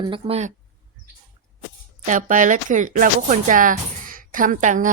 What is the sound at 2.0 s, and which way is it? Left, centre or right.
Speech, right.